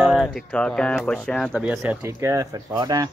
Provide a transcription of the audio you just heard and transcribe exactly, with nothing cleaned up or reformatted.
ठीक ठाक हैं, खुश हैं, तबीयत से ठीक है, फिट फाट हैं।